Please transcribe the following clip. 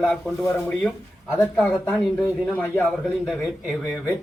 கொண்டு வர முடியும். அதற்காகத்தான் இன்றைய தினம் ஐயா அவர்கள் இந்த.